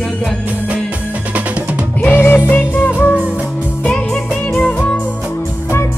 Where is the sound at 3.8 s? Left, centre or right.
Centre.